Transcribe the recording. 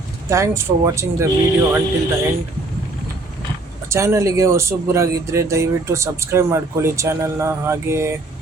Thanks for watching the video until the end. ಚಾನಲಿಗೆ ಹೊಸಬರಾಗಿದ್ದರೆ ದಯವಿಟ್ಟು subscribe ಮಾಡ್ಕೊಳ್ಳಿ ಚಾನಲ್ನ. ಹಾಗೆ.